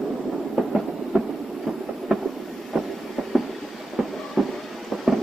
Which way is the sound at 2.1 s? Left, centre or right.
Centre.